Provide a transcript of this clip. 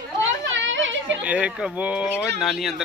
एक वो नानी अंदर।